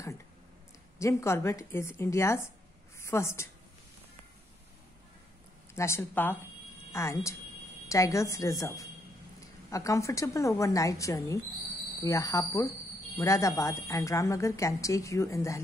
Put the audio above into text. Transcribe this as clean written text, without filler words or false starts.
Jim Corbett is India's first national park and tigers reserve. A comfortable overnight journey via Hapur, Muradabad and Ramnagar can take you in the